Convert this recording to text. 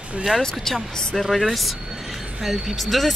Pues ya lo escuchamos de regreso al Vips. Entonces.